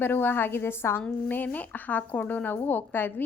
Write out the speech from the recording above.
ಬರುವ ಹಾಗಿದೆ ಸಾಂಗ್ನೇ ಹಾಕ್ಕೊಂಡು ನಾವು ಹೋಗ್ತಾ ಇದ್ವಿ.